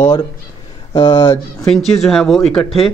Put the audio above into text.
और फिंचेस जो हैं वो इकट्ठे।